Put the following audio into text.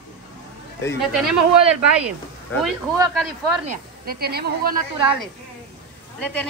Le tenemos jugo del Valle, jugo de California, le tenemos jugos naturales. Le tenemos.